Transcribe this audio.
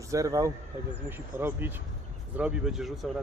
Zerwał, tak więc musi porobić. Zrobi, będzie rzucał.